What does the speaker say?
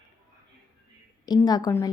ಹಿಂಗೆ ಹಾಕೊಂಡ್ಮೇಲೆ.